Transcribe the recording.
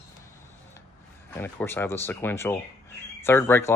And of course I have the sequential third brake light.